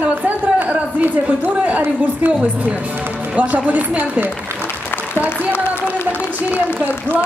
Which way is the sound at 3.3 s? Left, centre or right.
Right.